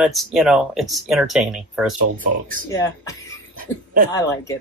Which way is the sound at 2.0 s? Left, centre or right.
Right.